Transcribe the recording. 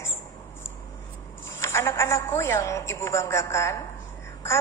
Anak-anakku yang Ibu banggakan,